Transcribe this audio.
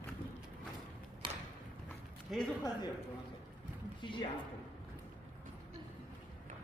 계속 하세요. 돌아서 쉬지 않고.